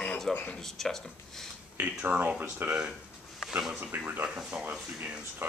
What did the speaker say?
Hands up and just chest them. 8 turnovers today. Certainly it's a big reduction from the last few games. Talk